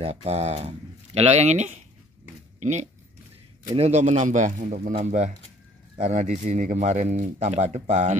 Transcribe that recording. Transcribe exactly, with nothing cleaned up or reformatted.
Berapa? Kalau yang ini? Ini Ini untuk menambah, untuk menambah karena di sini kemarin tampak depan.